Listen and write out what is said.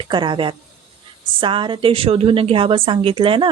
कराव्यात. सार ते शोधून घ्यावं सांगितलंय ना.